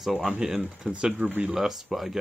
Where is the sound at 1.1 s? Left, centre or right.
Right.